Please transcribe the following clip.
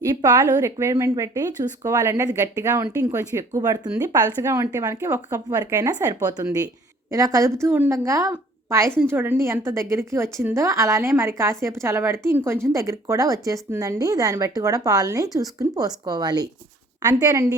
ఈ పాలు రిక్వైర్మెంట్ పెట్టి చూసుకోవాలండి. అది గట్టిగా ఉంటే ఇంకొంచెం ఎక్కువ పడుతుంది, పలచగా ఉంటే మనకి ఒక కప్పు వరకైనా సరిపోతుంది. ఇలా కదుపుతూ ఉండగా పాయసం చూడండి ఎంత దగ్గరికి వచ్చిందో. అలానే మరి కాసేపు చల్లబడితే ఇంకొంచెం దగ్గరికి కూడా వచ్చేస్తుందండి. దాన్ని బట్టి కూడా పాలని చూసుకుని పోసుకోవాలి. అంతేనండి.